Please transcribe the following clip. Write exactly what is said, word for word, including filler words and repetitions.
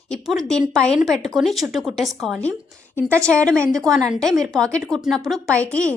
ఇప్పుడు దీని పైన పెట్టుకొని చుట్టూ కుట్టేసుకోవాలి. ఇంత చేయడం ఎందుకు అని అంటే మీరు పాకెట్ కుట్టినప్పుడు పైకి.